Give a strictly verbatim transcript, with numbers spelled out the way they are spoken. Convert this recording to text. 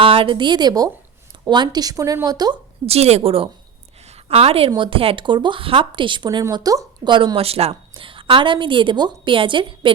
আর দিয়ে দেব ওয়ান টিস্পুনের মতো জিরে গুঁড়ো। আর এর মধ্যে অ্যাড করব হাফ টিস্পুনের মতো গরম মশলা। আর আমি দিয়ে দেব পেঁয়াজের।